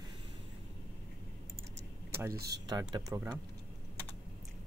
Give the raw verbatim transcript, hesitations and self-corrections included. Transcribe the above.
I just start the program.